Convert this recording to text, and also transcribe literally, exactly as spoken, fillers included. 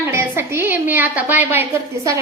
बांगड्यासाठी मी आता bye bye करते सगळ्या.